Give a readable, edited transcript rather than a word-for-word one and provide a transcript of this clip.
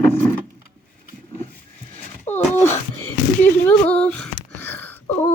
Oh, şeklime bak. Oh.